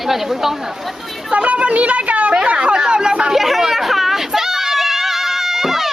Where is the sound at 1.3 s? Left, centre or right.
Right.